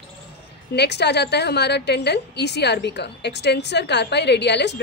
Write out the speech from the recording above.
Next आ जाता है हमारा टेंडन ECRB का, एक्सटेंसर कार्पाई रेडियालिस।